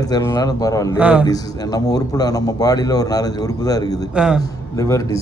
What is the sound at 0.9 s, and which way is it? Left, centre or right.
Speech, centre.